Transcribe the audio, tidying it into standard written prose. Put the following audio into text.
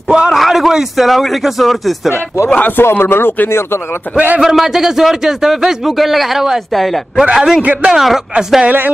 Waar xadhig way istalaan wixii ka soo hor jeestaba. War waxaas waa malmaluuqiin yarto nagala taga. Wixii Farmaajo ka soo hor jeestaba Facebook in laga xiro waa istaahilaan. War adinka dhanaa astaahila in.